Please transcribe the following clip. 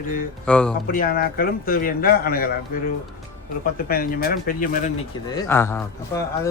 அப்படியான ஆக்களும் தேவையண்டா அணுகலாம். ஒரு 10-15 மரம் பெரிய மரம் நிற்குது. அப்போ அது.